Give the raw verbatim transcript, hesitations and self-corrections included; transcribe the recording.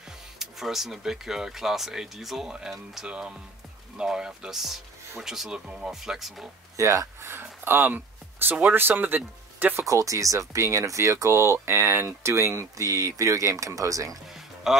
First in a big uh, Class A diesel, and um, now I have this, which is a little bit more flexible. Yeah. Um, so what are some of the difficulties of being in a vehicle and doing the video game composing? Uh,